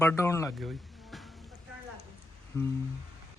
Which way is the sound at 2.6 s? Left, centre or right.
Centre.